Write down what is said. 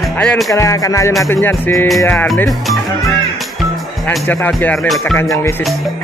Ayun, kanayon natin yan si Arnel. Ayan, shout out kay Arnel at sa kanyang misis.